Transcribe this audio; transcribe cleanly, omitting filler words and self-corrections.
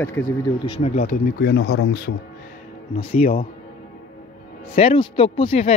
Következő videót is meglátod, mikor jön a harangszó. Na, szia! Szerusztok, puszifej!